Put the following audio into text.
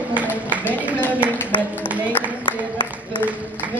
Benny Bleumink met 49,2.